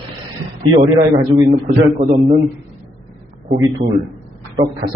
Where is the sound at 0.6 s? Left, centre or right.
Right.